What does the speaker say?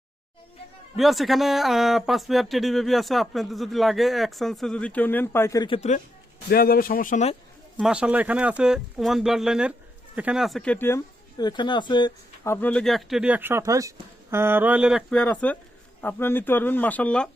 বিয়ার্স, এখানে 5 pair teddy baby আছে। আপনাদের যদি লাগে এক চান্সে যদি কেউ নেন পাইকারি ক্ষেত্রে দেওয়া যাবে, সমস্যা নাই। মাশাল্লাহ, এখানে আছে ওমান ব্লাড লাইনের, এখানে আছে কেটিএম, এখানে আছে আপনার লেগে এক টেডি 128, রয়্যালের এক পেয়ার আছে, আপনারা নিতে পারবেন মাশাল্লাহ।